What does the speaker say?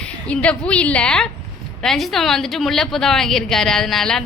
இந்த பூ இல்லை, ரஞ்சித் மாமா வந்துட்டு முல்லைப்பூ தான் வாங்கியிருக்காரு. அதனால.